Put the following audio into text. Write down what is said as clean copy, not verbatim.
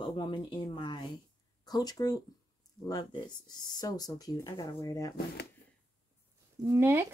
A woman in my coach group. Love this. So, so cute. I gotta wear that one. Next.